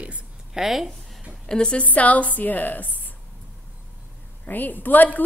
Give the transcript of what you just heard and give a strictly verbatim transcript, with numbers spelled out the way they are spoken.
Okay? And this is Celsius, right? Blood